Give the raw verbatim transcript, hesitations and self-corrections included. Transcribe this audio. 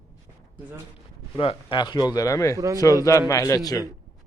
Necə? Bura ayaq yoldur eləmi? Buranın da Çöldə məhəllə üçün.